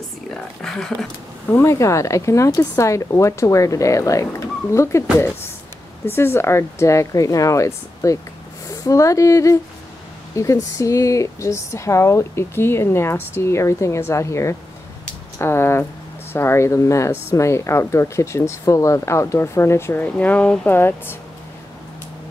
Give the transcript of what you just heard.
See that. Oh my god, I cannot decide what to wear today. Like, look at this. This is our deck right now. It's like flooded. You can see just how icky and nasty everything is out here. Sorry, the mess. My outdoor kitchen's full of outdoor furniture right now, but